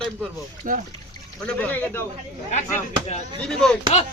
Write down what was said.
Time করবো। দিবি বউ।